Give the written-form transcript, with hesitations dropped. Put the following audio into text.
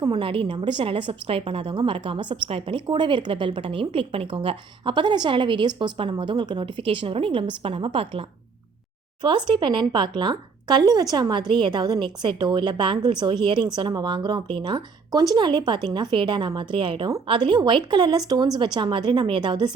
முன்னாடி நம்மளோட சேனலை சப்ஸ்கிரைப் பண்ணாதவங்க மறக்காமல் சப்ஸ்கிரைப் பண்ணி கூடவே இருக்கிற பெல் பட்டனையும் கிளிக் பண்ணிக்கோங்க. அப்போ தான் நான் சேனலை வீடியோஸ் போஸ்ட் பண்ணும்போது உங்களுக்கு நோட்டிஃபிகேஷன் வரும், நீங்களும் மிஸ் பண்ணாமல் பார்க்கலாம். ஃபர்ஸ்ட் டிப் என்னென்னு பார்க்கலாம். கல் வச்சா மாதிரி ஏதாவது நெக் செட்டோ இல்லை பேங்கிள்ஸோ ஹியரிங்ஸோ நம்ம வாங்குறோம் அப்படின்னா கொஞ்ச நாள்லேயே பார்த்தீங்கன்னா ஃபேடான மாதிரி ஆகிடும். அதுலேயும் ஒயிட் கலரில் ஸ்டோன்ஸ் வச்சா மாதிரி நம்ம ஏதாவது